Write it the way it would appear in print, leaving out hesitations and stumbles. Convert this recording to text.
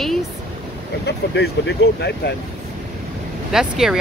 Not for days, but they go nighttime. That's scary.